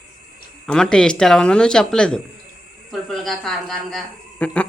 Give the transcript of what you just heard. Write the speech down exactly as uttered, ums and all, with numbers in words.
అమ్మ, టేస్ట్ ఎలా ఉందో నువ్వు చెప్పలేదు. పులుపులుగా, కారం కారంగా.